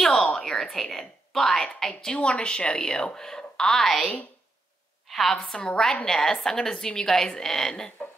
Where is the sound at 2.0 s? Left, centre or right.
Left.